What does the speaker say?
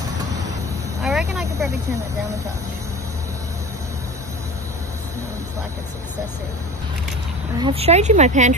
I reckon I could probably turn that down a touch. Sounds like it's excessive. I have showed you my pantry.